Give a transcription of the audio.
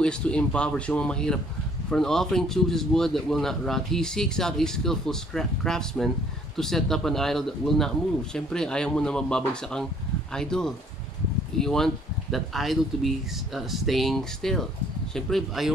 Is to impoverish, yung mga mahirap. For an offering chooses wood that will not rot. He seeks out a skillful craftsman to set up an idol that will not move. Siyempre, ayaw mo na mababagsak ang idol. You want that idol to be staying still. Siyempre, ayaw.